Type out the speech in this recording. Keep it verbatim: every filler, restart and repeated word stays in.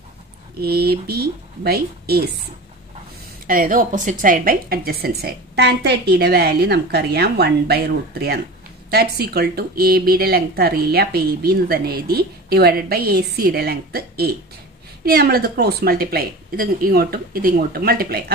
A B by A C, അതായത് opposite side by adjacent side. Tan തേർട്ടിയുടെ value നമുക്കറിയാം one by root three ആണ്. That's equal to A ബിയുടെ length അറിയില്ല, അപ്പോൾ A B എന്ന് തന്നെ എഴുതി, divided by A സിയുടെ ലെങ്ത് എയ്റ്റ്. ഇനി നമ്മളിത് ക്രോസ് മൾട്ടിപ്ലൈ, ഇത് ഇങ്ങോട്ടും ഇത് ഇങ്ങോട്ടും മൾട്ടിപ്ലൈ.